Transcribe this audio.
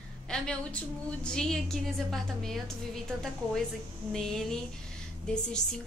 É meu último dia aqui nesse apartamento, vivi tanta coisa nele. Desses 5